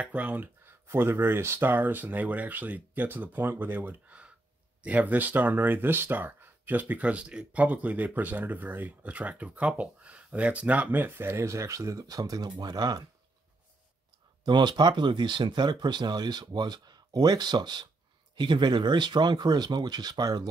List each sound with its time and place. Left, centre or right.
0.0 s speech: right
11.4 s speech: right
14.4 s speech: right